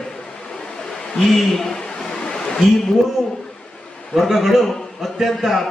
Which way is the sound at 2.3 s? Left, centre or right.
Centre.